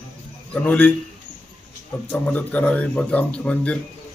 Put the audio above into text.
Connolly फक्त मदत करावी. फक्त आमचं मंदिर.